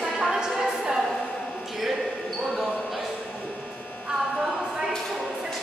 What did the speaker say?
Naquela direção. O quê? Não vou não, tá escuro. Ah, vamos, vai escuro. Você